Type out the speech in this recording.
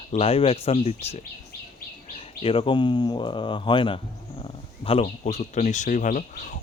Live action দিচ্ছে, এরকম হয় না। ভালো ওষুধটা, নিশ্চয়ই ভালো।